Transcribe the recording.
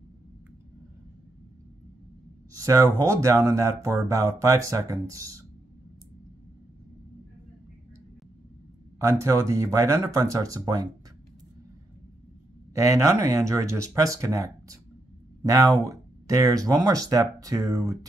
So hold down on that for about 5 seconds until the light on the front starts to blink. And on your Android, just press connect. Now, there's one more step to